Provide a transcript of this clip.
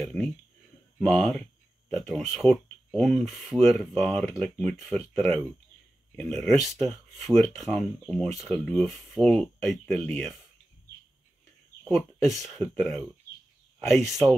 Nie, maar dat ons God onvoorwaardelik moet vertrou en rustig voortgaan om ons geloof voluit te leef. God is getrou. Hy sal